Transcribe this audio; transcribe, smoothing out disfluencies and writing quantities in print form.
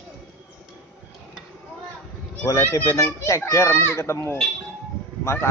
Golek beneng ceger mesti ketemu. Mas.